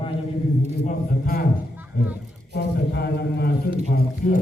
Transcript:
ว่ายังมีความศรัทธา ความศรัทธานำมาซึ่งความเชื่อ